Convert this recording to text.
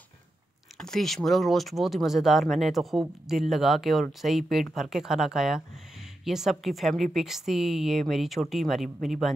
Fish मुर्ग roast बहुत ही मज़ेदार, मैंने तो खूब दिल लगा के और सही पेट भर के खाना खाया। ये सब की फैमिली पिक्स थी। ये मेरी छोटी मेरी।